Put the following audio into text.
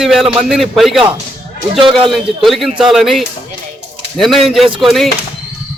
వేల మందిని పైగా ఉద్యోగాల నుంచి తొలగించాలని నిర్ణయం చేసుకొని.